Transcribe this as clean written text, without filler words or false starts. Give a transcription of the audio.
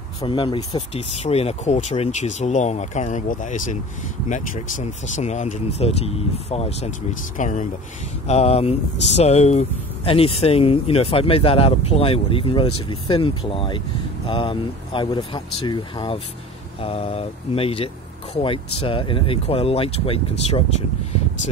From memory, 53¼ inches long. I can't remember what that is in metrics, and for something like 135 centimeters, I can't remember. So anything, you know, if I'd made that out of plywood, even relatively thin ply, I would have had to have made it quite in quite a lightweight construction.